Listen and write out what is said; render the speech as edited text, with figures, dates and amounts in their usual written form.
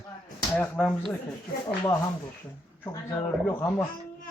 Ayaklarımızı da kestik. Allah'a hamdolsun. Çok zararı yok ama.